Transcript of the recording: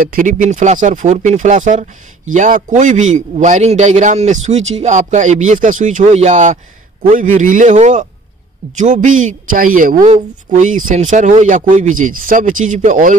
3 pin flasher, 4 pin flasher या कोई भी वायरिंग डायग्राम में स्विच, आपका ABS का स्विच हो या कोई भी रिले हो, जो भी चाहिए वो कोई सेंसर हो या कोई भी चीज़, सब चीज़ पे ऑल।